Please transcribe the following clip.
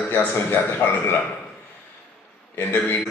വ്യത്യാസമില്ലാത്ത ആളുകളാണ്. എന്റെ വീട്.